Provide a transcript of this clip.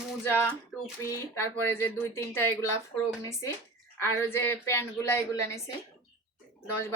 মোজা, টুপি, তারপরে যে 2-3টা এগুলা ফ্রক নিছি, আর ওই যে প্যান্টগুলা এগুলা নিছি 10।